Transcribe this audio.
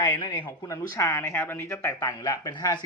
นั่นเองของคุณอนุชานะครับ อันนี้จะแตกต่างอยู่แล้วเป็น